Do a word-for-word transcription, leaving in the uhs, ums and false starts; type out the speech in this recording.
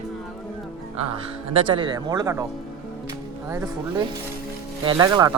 ആ, എന്താ വെച്ചാലേ, മോള് കണ്ടോ, അതായത് ഫുള്ള് ഇലകളാട്ടോ.